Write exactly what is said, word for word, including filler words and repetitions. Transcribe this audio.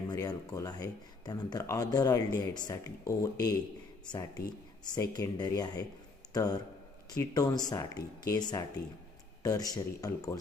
Alcohol आहे. त्यानंतर other अल्डिहाइडसाठी ओ एसाठी secondary आहे, तर कीटोनसाठी केसाठी टर्शरी अल्कोहोल.